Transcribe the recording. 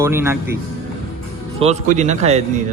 નહીં નાખતી સોસ, કોઈ દી નખાય જ નહીં.